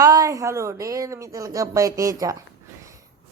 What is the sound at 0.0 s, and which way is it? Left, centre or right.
A woman's voice, centre.